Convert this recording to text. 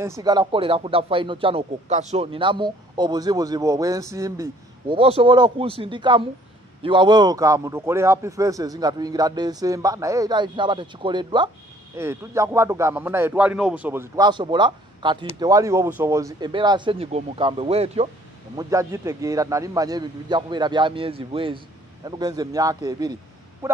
Nsigala kukolera ku The Final Channel kwokka, so ninamu obuzibuzibu obw'ensimbi. Oba osobola okunsindikamu, you are welcome, tukole happy faces nga tuyingira December. Naye era ekinaaba tekikoleddwa, tujja kuba tugamba munaye twalina obusobozi, twasobola, kati tewaliwo obusobozi. Embeera ya ssenyiga omukambwe bwetyo mujja gitegeera. Nali mmanyi ebintu bijja kubeera bya myezi bwezi, naye tugenze emyaka 2.